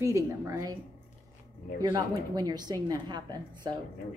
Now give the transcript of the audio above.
Feeding them, right? You're not when you're seeing that happen. So.